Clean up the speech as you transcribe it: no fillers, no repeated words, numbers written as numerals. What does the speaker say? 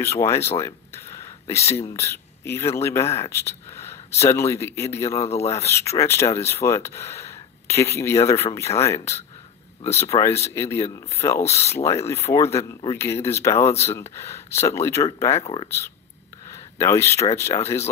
Wisely. They seemed evenly matched. Suddenly, the Indian on the left stretched out his foot, kicking the other from behind. The surprised Indian fell slightly forward, then regained his balance and suddenly jerked backwards. Now he stretched out his